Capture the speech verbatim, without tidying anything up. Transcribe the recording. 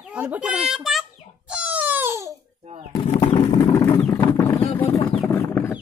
Ali bocho na.